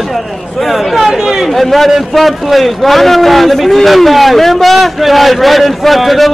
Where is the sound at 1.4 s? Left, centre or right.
Centre.